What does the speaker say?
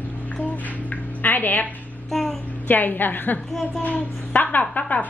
Ai đẹp? Chày hả? Tóc đâu, tóc đâu?